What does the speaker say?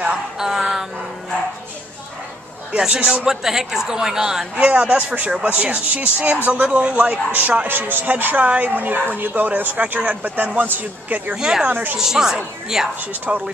Doesn't know what the heck is going on. Yeah, that's for sure. But she seems a little like shy. She's head shy when you go to scratch her head, but then once you get your hand on her, she's fine. Yeah. She's totally